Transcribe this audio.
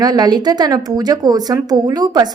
లలిత తన పూజ కోసం పూలు, పసుపు.